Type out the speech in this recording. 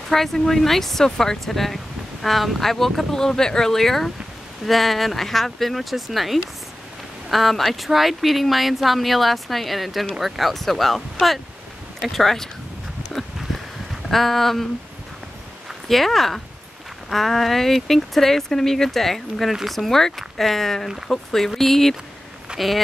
Surprisingly nice so far today. I woke up a little bit earlier than I have been, which is nice. I tried beating my insomnia last night and it didn't work out so well, but I tried. Yeah, I think today is going to be a good day. I'm going to do some work and hopefully read.